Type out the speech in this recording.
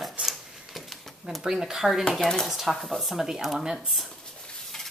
But I'm going to bring the card in again and just talk about some of the elements.